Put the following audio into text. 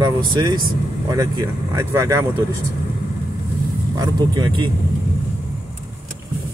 Para vocês. Olha aqui, ó. Vai devagar, motorista. Para um pouquinho aqui.